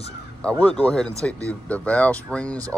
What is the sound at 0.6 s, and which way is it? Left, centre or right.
Speech, centre.